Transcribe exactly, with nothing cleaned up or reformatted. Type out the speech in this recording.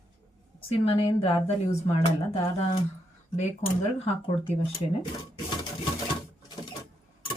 ಉಕ್ಸಿನ ಮನೆ ಏನು ದಾರದಲ್ಲಿ ಯೂಸ್ ಮಾಡಲ್ಲ, ದಾರ ಬೇಕು ಅಂದ್ರೆ ಹಾಕ್ಕೊಡ್ತೀವಿ ಅಷ್ಟೇ.